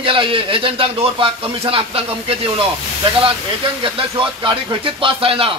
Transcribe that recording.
गेला ही एजंटांक दवरपाक कमिशन आमकां अमकें दिवनो, तेका लागून एजंट घेतल्या शिवाय गाडी खंयचीच पास जायना.